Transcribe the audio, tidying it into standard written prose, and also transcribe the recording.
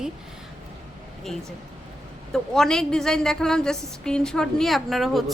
এই যে, তো অনেক ডিজাইন দেখালাম, জাস্ট স্ক্রিনশট নিয়ে আপনারা হচ্ছে।